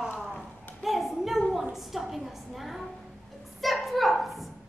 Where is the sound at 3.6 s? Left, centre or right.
Centre.